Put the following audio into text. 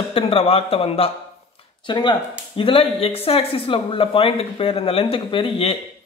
செப்ட்ன்ற வார்த்தை வந்தா, சரிங்களா? இதில் எக்ஸ் ஆக்சிஸில் உள்ள பாயிண்ட்டுக்கு பேர், இந்த லென்த்துக்கு பேர் ஏ.